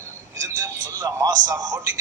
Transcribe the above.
இருந்து ஃபுல்லாக மாசாக போட்டு.